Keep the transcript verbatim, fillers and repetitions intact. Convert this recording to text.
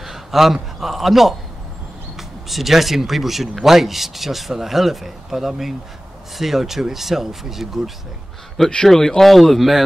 Um, I'm not suggesting people should waste just for the hell of it, but I mean, C O two itself is a good thing. But surely all of man.